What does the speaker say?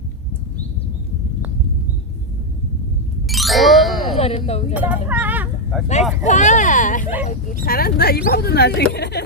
오, 잘했다, 오, 잘했다. Nice par. 잘한다, 이 바쁜 와중에.